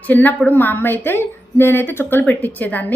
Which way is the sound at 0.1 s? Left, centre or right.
Left.